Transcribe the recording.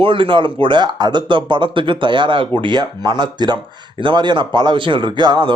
தோல்வினாலும் கூட அடுத்த படத்துக்கு தயாராகக்கூடிய மனத்திடம், இந்த மாதிரியான பல விஷயங்கள் இருக்குது. ஆனால் அந்த